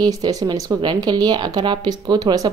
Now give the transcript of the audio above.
इस तरह से मैंने इसको ग्राइंड कर लिया। अगर आप इसको थोड़ा सा